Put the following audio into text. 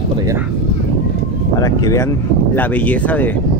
Por allá, para que vean la belleza de